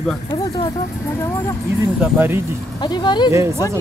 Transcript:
Hebu toa toa moja moja. Hizi ni za baridi. Ati baridi? Eh, sasa.